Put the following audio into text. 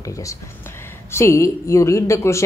Voltages. See, you read the question.